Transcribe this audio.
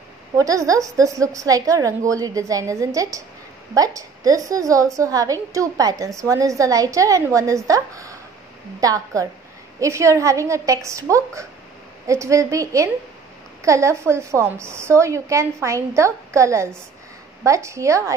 What is this? This looks like a Rangoli design, isn't it? But this is also having two patterns. One is the lighter and one is the darker. If you are having a textbook, it will be in colorful forms, so you can find the colors. But here